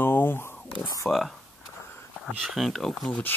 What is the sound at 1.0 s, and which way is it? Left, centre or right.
Speech, centre.